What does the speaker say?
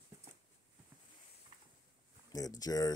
They got the jersey.